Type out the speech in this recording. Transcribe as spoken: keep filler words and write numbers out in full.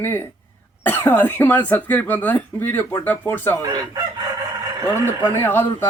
அதிகமான சப்ஸ்கிரைப் வந்தால் வீடியோ போட்டால் போஸ்ட் ஆகும். தொடர்ந்து பண்ணி ஆதரவு.